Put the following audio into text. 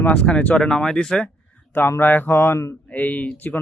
মাঝখানে চরে নামাই দিছে। তো আমরা এখন এই চিকন।